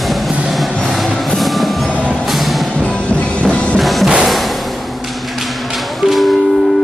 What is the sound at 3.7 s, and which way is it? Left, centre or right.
Music, centre.